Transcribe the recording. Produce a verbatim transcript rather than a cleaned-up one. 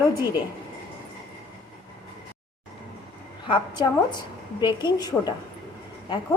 জিরে, হাফ চামচ baking soda. এখন।